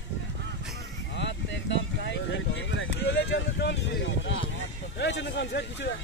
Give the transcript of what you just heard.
हाथ एकदम टाइट। चंद्रकांत जी, ए चंद्रकांत जी।